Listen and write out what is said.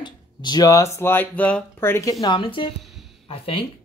Just like the predicate nominative, I think.